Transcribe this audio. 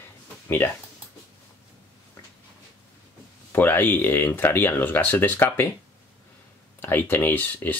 Mirad. Por ahí entrarían los gases de escape. Ahí tenéis.